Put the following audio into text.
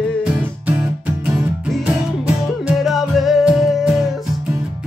Invulnerables.